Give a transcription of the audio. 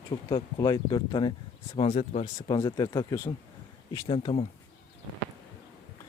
Çok da kolay, 4 tane spanzet var. Spanzetleri takıyorsun. İşlem tamam.